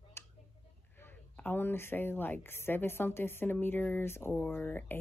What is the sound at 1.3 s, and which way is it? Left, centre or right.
Speech, left.